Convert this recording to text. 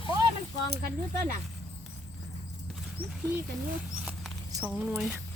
โอ้ยมันกองกันอยู่ต้นน่ะ มันทีกันอยู่ สองหน่วย